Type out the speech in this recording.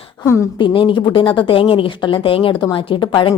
പിന്നെ എനിക്ക് പുട്ടിനകത്ത് തേങ്ങ എനിക്കിഷ്ടമല്ല. തേങ്ങ എടുത്ത് മാറ്റിയിട്ട് പഴം.